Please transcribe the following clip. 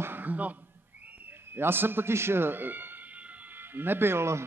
No. Já jsem totiž nebyl.